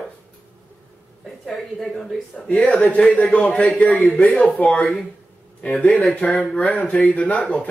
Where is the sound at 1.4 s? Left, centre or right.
Centre.